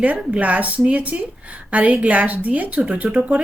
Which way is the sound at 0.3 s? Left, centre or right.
Right.